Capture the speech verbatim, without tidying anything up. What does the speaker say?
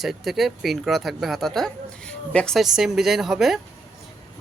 Side থেকে print করা থাকবে হাতাটা। Back side same design হবে।